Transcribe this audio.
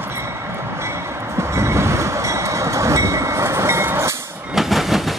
(no speech)